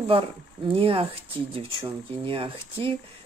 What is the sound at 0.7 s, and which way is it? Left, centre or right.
Speech, right.